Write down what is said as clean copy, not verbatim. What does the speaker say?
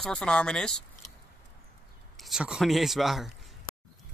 Woord van Harmon is. Dat is ook gewoon niet eens waar.